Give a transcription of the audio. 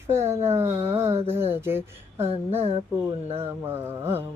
Vishwanatha Jai Annapurnamma.